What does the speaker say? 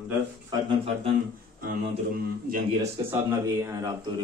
Further further मोहतरम जहांगीर असगर साहब नाल भी राबतो।